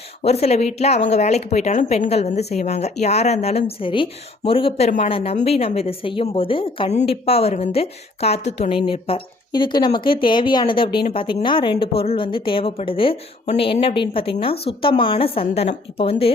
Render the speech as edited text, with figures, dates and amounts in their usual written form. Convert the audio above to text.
ஒரு சில வீட்டில் அவங்க வேலைக்கு போயிட்டாலும் பெண்கள் வந்து செய்வாங்க. யாராக இருந்தாலும் சரி, முருகப்பெருமானை நம்பி நம்ம இதை செய்யும்போது கண்டிப்பாக அவர் வந்து காத்து துணை நிற்பார். இதுக்கு நமக்கு தேவையானது அப்படின்னு பார்த்திங்கன்னா 2 பொருள் வந்து தேவைப்படுது. ஒன்று என்ன அப்படின்னு பார்த்திங்கன்னா சுத்தமான சந்தனம். இப்போ வந்து